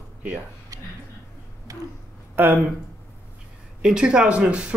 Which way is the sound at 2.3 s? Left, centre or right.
Right.